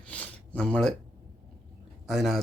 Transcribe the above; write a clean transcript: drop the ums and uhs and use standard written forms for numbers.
നമ്മൾ അതിനകത്ത്.